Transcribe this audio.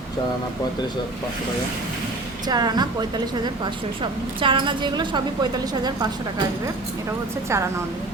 4 আনা 45,500 টাকা। 4 আনা 45,500। সব 4 আনা যেগুলো সবই 45,500 টাকা আসবে। এটা হচ্ছে 4 আনা অনলি।